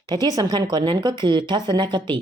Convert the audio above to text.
แต่ที่สำคัญกว่านั้นก็คือทัศนคติ